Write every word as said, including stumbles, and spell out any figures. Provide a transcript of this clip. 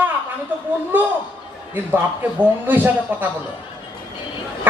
আমি তো বন্ধু। কিন্তু বাপকে বন্ধু হিসাবে কথা বলো।